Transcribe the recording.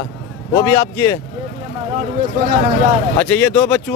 वो भी आपकी है? अच्छा, ये दो बच्चों।